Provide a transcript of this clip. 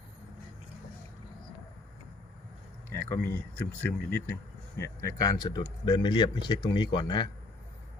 เนี่ยก็มีซึมๆอยู่นิดนึงเนี่ยในการสะดุดเดินไม่เรียบไม่เช็คตรงนี้ก่อนนะ